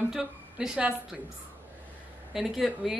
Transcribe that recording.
To Nisha's Dreams. എനിക്ക്